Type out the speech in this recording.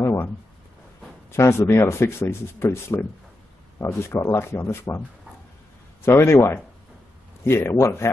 One. Chances of being able to fix these is pretty slim. I just got lucky on this one. So anyway, yeah, what had happened.